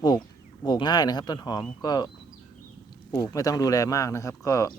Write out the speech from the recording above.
ปลูกง่ายนะครับ ต้นหอมก็ ปลูกไม่ต้องดูแลมากนะครับ ก็